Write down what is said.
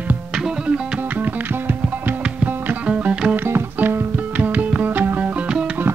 (no speech)